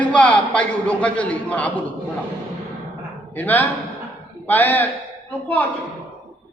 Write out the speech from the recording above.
ว่าไปอยู่ดงคัจริมหาบุรุษของเรา เห็นไหม ไป หลวงพ่อ